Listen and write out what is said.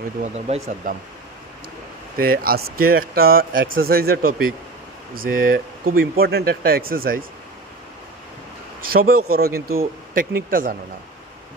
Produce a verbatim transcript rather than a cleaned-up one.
আমি তোমাদের ভাই সাদ্দাম। তে আজকে একটা এক্সারসাইজের টপিক, যে খুব ইম্পর্ট্যান্ট একটা এক্সারসাইজ, সবেও করো কিন্তু টেকনিকটা জানো না।